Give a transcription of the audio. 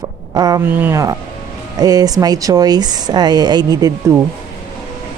is my choice. I needed to.